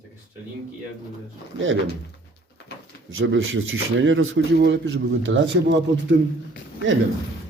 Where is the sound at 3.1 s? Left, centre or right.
Right.